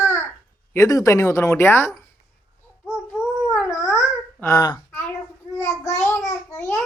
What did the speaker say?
எதுக்கு தண்ணி ஊற்றணும் குட்டியா? ஆ.